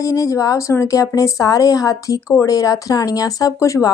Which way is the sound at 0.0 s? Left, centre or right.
Left.